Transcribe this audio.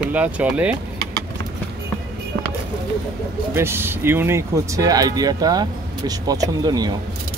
চলে। বেশ ইউনিক হচ্ছে আইডিয়াটা, বেশ পছন্দনীয়।